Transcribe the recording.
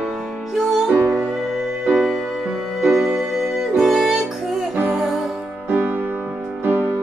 呼んでくれ。